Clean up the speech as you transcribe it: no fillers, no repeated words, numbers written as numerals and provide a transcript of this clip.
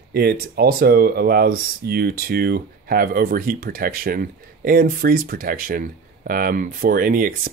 It also allows you to have overheat protection and freeze protection for any